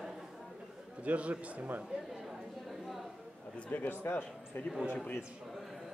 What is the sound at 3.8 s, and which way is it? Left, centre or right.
Speech, left.